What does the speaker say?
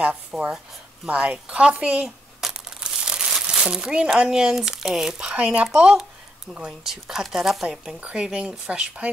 Have for my coffee, some green onions, a pineapple. I'm going to cut that up. I have been craving fresh pineapple.